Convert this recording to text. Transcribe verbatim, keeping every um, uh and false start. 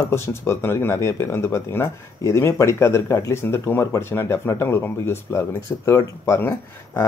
Questions பொறுத்த வரைக்கும் நிறைய பேர் வந்து பார்த்தீங்கன்னா எதுவுமே படிக்காததுக்கு அட்லீஸ்ட் இந்த டூ மார்க் படிச்சீங்கன்னா டெஃபினட்டாக உங்களுக்கு ரொம்ப யூஸ்ஃபுல்லாக இருக்கும். நெக்ஸ்ட் தேர்ட் பாருங்கள்.